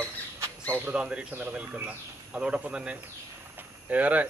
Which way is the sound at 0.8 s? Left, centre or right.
Centre.